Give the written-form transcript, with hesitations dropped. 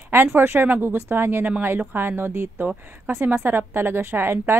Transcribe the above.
And for sure, magugustuhan niya ng mga Ilocano dito kasi masarap talaga siya. And